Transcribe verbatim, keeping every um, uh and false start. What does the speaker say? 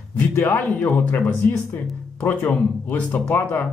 В ідеалі його треба з'їсти протягом листопада.